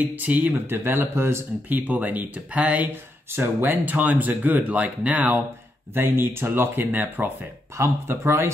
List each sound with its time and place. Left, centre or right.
0.1 s speech: right
0.7 s speech: right
1.7 s speech: right
3.3 s speech: right
5.9 s speech: right
7.8 s speech: right